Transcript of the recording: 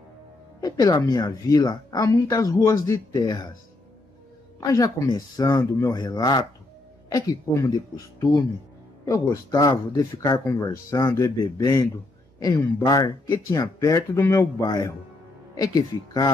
E pela minha vila há muitas ruas de terras. Mas já começando o meu relato, é que, como de costume, eu gostava de ficar conversando e bebendo em um bar que tinha perto do meu bairro, e que ficava.